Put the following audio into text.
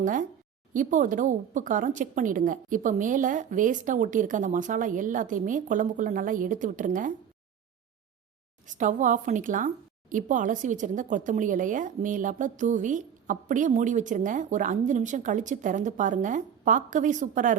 இப்போ ஒரு தடவை உப்பு காரம் செக் பண்ணிவிடுங்க. இப்போ மேலே வேஸ்ட்டாக ஒட்டியிருக்க அந்த மசாலா எல்லாத்தையுமே குழம்புக்குள்ளே நல்லா எடுத்து விட்டுருங்க. ஸ்டவ் ஆஃப் பண்ணிக்கலாம். இப்போ அலசி வச்சுருந்த கொத்தமல்லி இலையை மேலாப்பில் தூவி அப்படியே மூடி வச்சிருங்க. ஒரு 5 நிமிஷம் கழித்து திறந்து பாருங்க. பார்க்கவே சூப்பராக.